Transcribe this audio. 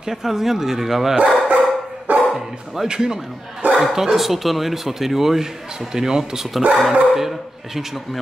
Aqui é a casinha dele, galera. Ele fica latindo mesmo. Então eu tô soltando ele, soltei ele hoje, soltei ele ontem, tô soltando a semana inteira. A gente não, minha